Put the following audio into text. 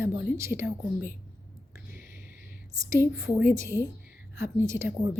বলেন সেটাও কমবে। স্টেপ 4-এ যে আপনি যেটা করবেন।